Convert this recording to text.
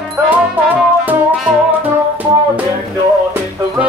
No more, no more, no more. Jackdaw hit the road.